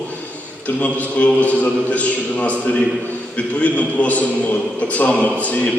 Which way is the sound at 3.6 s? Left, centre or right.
Left.